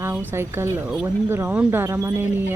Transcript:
ನಾವು ಸೈಕಲ್ ಒಂದು ರೌಂಡ್ ಅರಮನೆ.